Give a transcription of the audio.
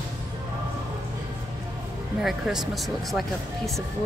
Merry Christmas looks like a piece of wood.